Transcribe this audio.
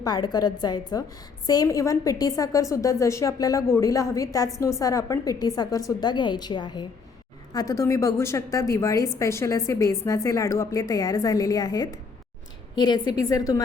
Add करत जायचं. Same even पिठी साखरसुद्धा जशी आपल्याला गोडीला हवी त्याचनुसार आपण पिठी साखरसुद्धा घ्यायची आहे. आता तुम्ही बघू शकता, दिवाळी स्पेशल असे बेसनाचे लाडू आपले तयार झालेले आहेत. ही रेसिपी जर तुम्हाला